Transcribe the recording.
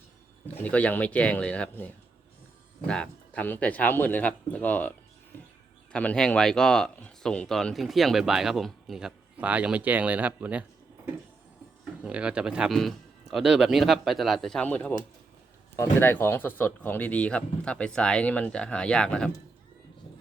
อันนี้ก็ยังไม่แจ้งเลยนะครับนี่ ตากทำตั้งแต่เช้ามืดเลยครับ แล้วก็ ถ้ามันแห้งไวก็ส่งตอนเที่ยงๆบ่ายๆครับผมนี่ครับฟ้ายังไม่แจ้งเลยนะครับวันนี้ แล้วก็จะไปทำออเดอร์แบบนี้นะครับ ไปตลาดแต่เช้ามืดครับผม พร้อมจะได้ของสดๆของดีๆครับ ถ้าไปสายนี่มันจะหายากนะครับ